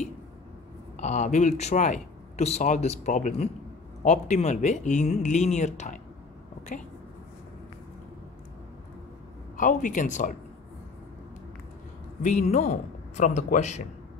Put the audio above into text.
We will try to solve this problem in optimal way in linear time. Okay, how we can solve? We know from the question.